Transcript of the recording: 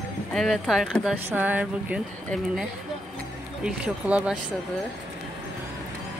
Evet arkadaşlar, bugün Emine ilkokula başladı.